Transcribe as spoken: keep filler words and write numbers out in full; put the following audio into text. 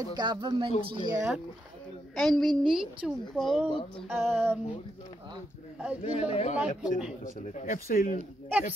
Government here, and we need to build, um, uh, you know, like Abseil.